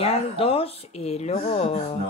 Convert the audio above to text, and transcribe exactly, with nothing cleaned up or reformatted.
Dos y luego.